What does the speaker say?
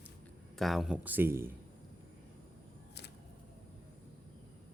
964